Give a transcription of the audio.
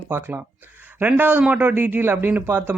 பார்க்கலாம். ரெண்டாவது மாட்டோட டீட்டெயில் அப்படின்னு பார்த்தோம்.